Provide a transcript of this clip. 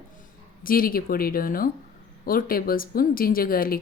ಜೀರಿಗೆ podi ಇಡೋನು, 1 table spoon ginger garlic.